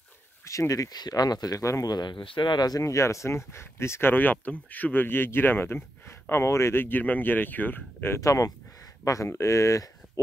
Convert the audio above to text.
Şimdilik anlatacaklarım bu kadar arkadaşlar. Arazinin yarısını diskaro yaptım. Şu bölgeye giremedim. Ama oraya da girmem gerekiyor. Tamam. Bakın.